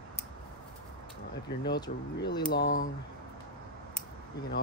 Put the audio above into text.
If your notes are really long, you can